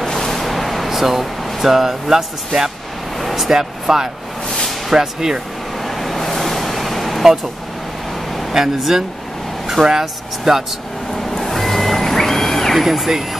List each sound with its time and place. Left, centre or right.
0.0 s a sound: centre
0.8 s speech: centre
3.2 s a sound: centre
3.8 s speech: centre
5.8 s vehicle: centre
8.3 s a sound: centre
8.5 s speech: centre
11.1 s reversing beeps: centre
12.7 s speech: centre